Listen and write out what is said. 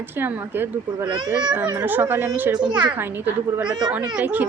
আজকে আমাকে দুপুরবেলাতে মানে সকালে আমি সেরকম কিছু খাইনি, তো দুপুরবেলাতে অনেকটাই খিদে।